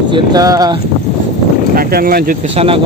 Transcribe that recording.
Kita akan lanjut ke sana.